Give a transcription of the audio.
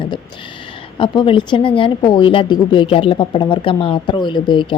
അപ്പോൾ വെളിച്ചെണ്ണ ഞാനിപ്പോൾ ഓയിൽ അധികം ഉപയോഗിക്കാറില്ല, പപ്പടം വറുക്കാൻ മാത്രം ഓയിൽ ഉപയോഗിക്കാറുള്ളൂ.